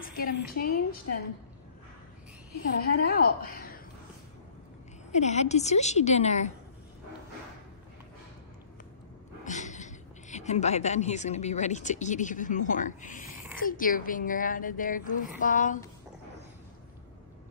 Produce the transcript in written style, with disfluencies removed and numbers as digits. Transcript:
Let's get him changed and we gotta head out. We're gonna head to sushi dinner. And by then he's gonna be ready to eat even more. Take your finger out of there, goofball.